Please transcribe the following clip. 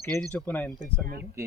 KG చొప్పున ఎంత sir మీది?